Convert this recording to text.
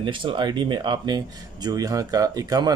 National ID में आपने जो यहाँ का इकामा।